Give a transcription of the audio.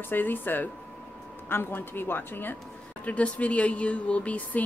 Scorsese, so I'm going to be watching it. After this video, you will be seeing.